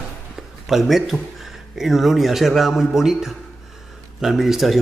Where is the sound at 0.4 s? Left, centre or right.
Centre.